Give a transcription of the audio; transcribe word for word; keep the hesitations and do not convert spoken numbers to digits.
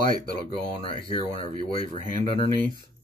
Light that'll go on right here whenever you wave your hand underneath.